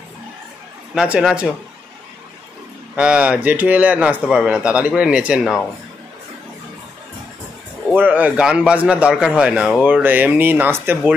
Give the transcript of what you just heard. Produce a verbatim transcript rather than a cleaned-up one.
নাচো নাচো। হ্যাঁ, জেঠু এলে আর নাচতে পারবে না, তাড়াতাড়ি করে নেচে নাও। ওর গান বাজনার দরকার হয় না, ওর এমনি নাচতে বল।